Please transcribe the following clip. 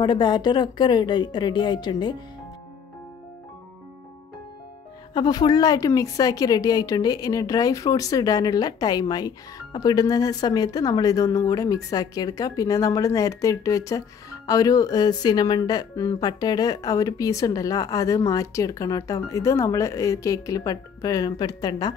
നമ്മുടെ ബാറ്ററൊക്കെ റെഡി ആയിട്ടുണ്ട്. അപ്പോൾ ഫുള്ളായിട്ട് മിക്സാക്കി റെഡി ആയിട്ടുണ്ട്. ഇനി ഡ്രൈ ഫ്രൂട്ട്സ് ഇടാനുള്ള ടൈമായി. അപ്പോൾ ഇടുന്ന സമയത്ത് നമ്മളിതൊന്നും കൂടെ മിക്സാക്കി എടുക്കുക. പിന്നെ നമ്മൾ നേരത്തെ ഇട്ട് വെച്ച ആ ഒരു സിനമണിന്റെ പട്ടയുടെ ആ ഒരു പീസ് ഉണ്ടല്ലോ, അത് മാറ്റിയെടുക്കണം കേട്ടോ. ഇത് നമ്മൾ കേക്കിൽ പെടുത്തണ്ട.